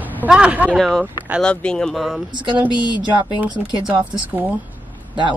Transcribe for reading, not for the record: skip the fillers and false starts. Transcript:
You know, I love being a mom. It's gonna be dropping some kids off to school. That